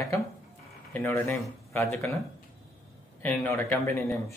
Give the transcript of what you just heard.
வணக்கம், என்னோட நேம் ராஜகண்ணன். என்னோட கம்பெனி நேம்.